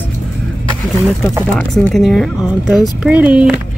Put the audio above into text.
You can lift up the box and look in there. Aren't those pretty?